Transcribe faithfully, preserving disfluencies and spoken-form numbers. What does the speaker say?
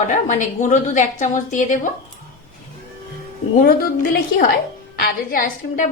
মানে গুঁড়ো দুধ এক চামচ দিয়ে দেব। গুঁড়ো দুধ দিলে কি হয়, আগে যে আইসক্রিমটা।